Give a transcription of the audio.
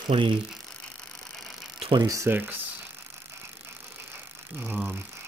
2026.